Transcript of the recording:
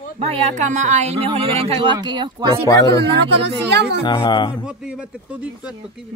Vaya cama, a él mejor le hubiera encargado aquellos cuadros. Los cuadros. No lo conocíamos. Ajá. Todito esto aquí.